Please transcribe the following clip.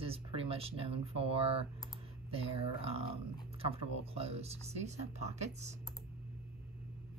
Is pretty much known for their comfortable clothes. Does these have pockets?